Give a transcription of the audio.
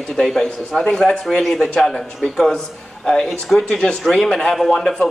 Day-to-day basis. And I think that's really the challenge, because it's good to just dream and have a wonderful